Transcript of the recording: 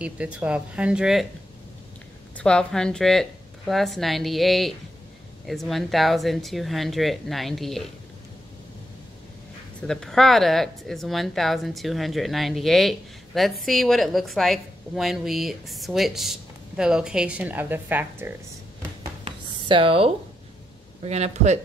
Keep the 1200. 1200 plus 98 is 1,298. So the product is 1,298. Let's see what it looks like when we switch the location of the factors. So we're going to put